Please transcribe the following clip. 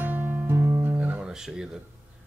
And I want to show you the